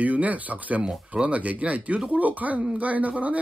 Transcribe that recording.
いうね、作戦も取らなきゃいけないっていうところを考えながらね、